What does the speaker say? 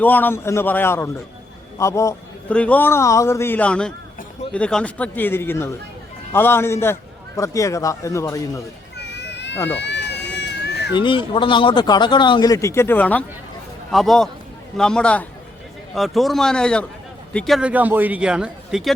ത്രികോണം എന്ന് പറയാറുണ്ട്. അപ്പോൾ ത്രികോണ ആകൃതിയിലാണ് ഇത് കൺസ്ട്രക്ട് ചെയ്തിരിക്കുന്നത്. അതാണ് ഇതിന്റെ പ്രത്യേകത എന്ന് പറയുന്നത്. കണ്ടോ? ഇനി ഇവിടെ നിന്ന് അങ്ങോട്ട് കടക്കണമെങ്കിൽ ടിക്കറ്റ് വേണം. അപ്പോൾ നമ്മുടെ tour manager ticket എടുക്കാൻ പോയിരിക്കുകയാണ്. ടിക്കറ്റ്.